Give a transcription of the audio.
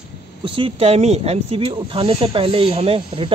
उसी टाइम ही MCB उठाने से पहले ही हमें रिटर्न।